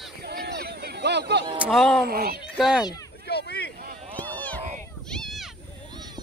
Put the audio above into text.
Go, go. Oh my God. Let's go, B.